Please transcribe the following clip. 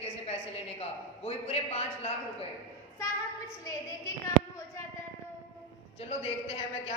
से पैसे लेने का, वो भी पूरे 5 लाख रुपए। साहब कुछ ले दे के काम हो जाता तो। चलो देखते हैं मैं क्या।